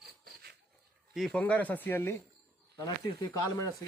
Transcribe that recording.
ಈ ಪೊಂಗಾರೆ ಸಸಿಯಲ್ಲಿ ನಾವು ನಟ್ಟಿರ್ತೀವಿ ಕಾಳು ಮೆಣಸಿಗೆ.